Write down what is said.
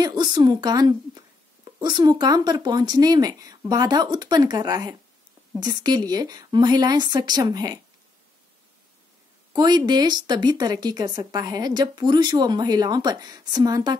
उस मुकाम पर पहुंचने में बाधा उत्पन्न कर रहा है जिसके लिए महिलाएं सक्षम हैं। कोई देश तभी तरक्की कर सकता है जब पुरुष व महिलाओं पर समानता।